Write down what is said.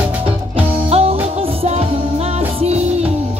All of a sudden I see.